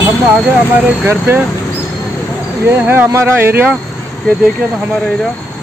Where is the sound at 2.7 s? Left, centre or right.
Right.